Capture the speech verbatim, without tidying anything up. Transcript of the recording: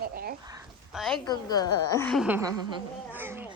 아이고, 그.